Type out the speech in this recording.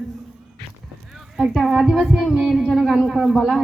একটা আদিবাসী মেয়ের জন্য গান বলা।